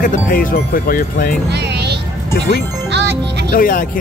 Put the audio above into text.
Get the page real quick while you're playing. All right. If we. Oh, yeah, I can't.